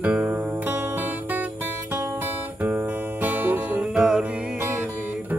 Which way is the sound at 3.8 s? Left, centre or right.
Centre.